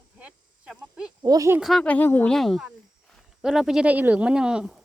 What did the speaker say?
เพชรสมปิ โอ้แห้งข้างกันแห้งหูใหญ่ เออเราไปจะได้อีเหลืองมันยัง